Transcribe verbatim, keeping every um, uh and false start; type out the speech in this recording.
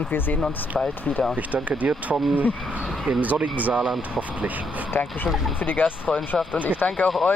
Wir sehen uns bald wieder. Ich danke dir, Tom, im sonnigen Saarland hoffentlich. Dankeschön für die Gastfreundschaft und ich danke auch euch.